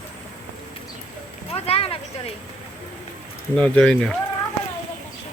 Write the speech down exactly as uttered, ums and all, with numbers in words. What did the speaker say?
ও যায় না ভিতরে। না, যাই না।